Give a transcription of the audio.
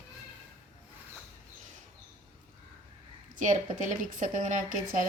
ചെറുപ്പത്തിലെ പിക്സൊക്കെ ഇങ്ങനെ ആക്കി വെച്ചാൽ.